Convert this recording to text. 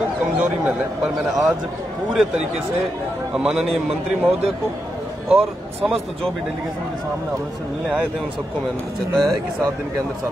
कमजोरी में लें, पर मैंने आज पूरे तरीके से माननीय मंत्री महोदय को और समस्त जो भी डेलीगेशन के सामने हमसे मिलने आए थे उन सबको मैंने चेताया है कि 7 दिन के अंदर।